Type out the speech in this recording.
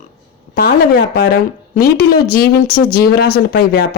పాల వ్యాపారం, నీటిలో జీవించే జీవరాశులపై వ్యాపారం.